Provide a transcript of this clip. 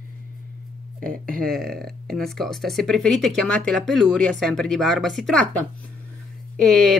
È nascosta. Se preferite chiamatela peluria, sempre di barba si tratta. E